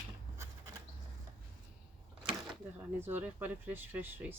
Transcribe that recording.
দেখরানি জোর একবারে fresh fresh রইছে।